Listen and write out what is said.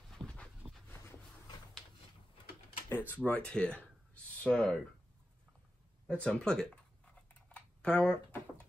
It's right here. So let's unplug it. Power.